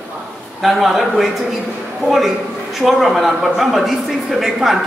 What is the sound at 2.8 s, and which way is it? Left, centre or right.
Speech, centre.